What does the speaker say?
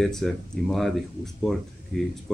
Djece i mladih u sport i sport.